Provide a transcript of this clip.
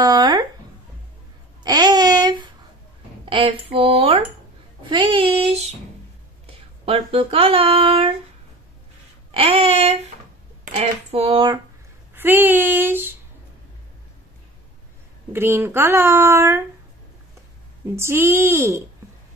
F, F for fish. Purple color. F, F for fish. Green color. G.